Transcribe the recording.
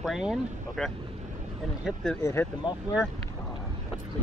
Crane. Okay. And it hit the muffler. So